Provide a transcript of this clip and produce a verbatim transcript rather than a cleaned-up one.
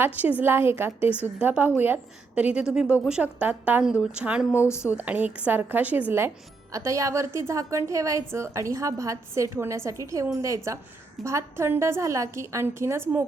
भात शिजला आहे का ते सुद्धा पाहूयात. तर इथे तुम्ही बघू शकता तांदूळ छान मऊसूद आणि एकसारखा शिजलाय. आता यावरती झाकण ठेवायचं आणि हा भात सेट होण्यासाठी ठेवून द्यायचा. भात थंड झाला की आणखीनच.